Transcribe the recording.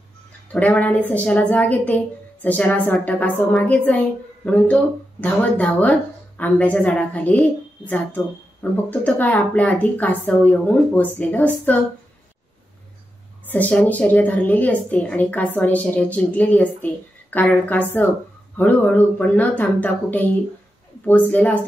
थोड्या वेळाने सशाला जाग येते. सशाला असं वाटतं कासव मागेच आहे, म्हणून तो धावत धावत आंब्याच्या झाडाखाली जातो. पण बघतो तर काय, आपल्या आधी कासव येऊन पोहोचलेलं असतं. सशाने शर्यत हरलेली असते आणि कासवाने शर्यत जिंकलेली असते, कारण कासव हळूहळू पण न थांबता कुठेही पोहोचलेला असतो.